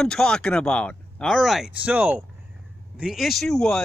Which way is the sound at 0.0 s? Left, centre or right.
Centre.